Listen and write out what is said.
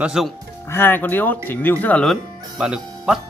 Nó sử dụng hai con diode chỉnh lưu rất là lớn và được bắt.